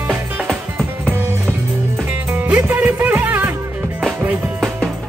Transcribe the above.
I teri fɔlɔ.